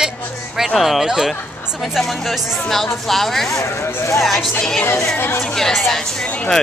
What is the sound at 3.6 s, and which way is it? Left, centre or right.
Speech, left.